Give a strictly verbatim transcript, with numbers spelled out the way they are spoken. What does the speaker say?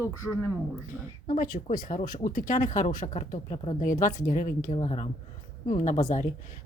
Що ж не можна ж. Ну, бачу, когось хороша. У Тетяни хороша картопля продає, двадцять гривень кілограм. Ну, на базарі.